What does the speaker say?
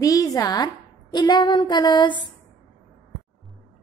These are 11 colors.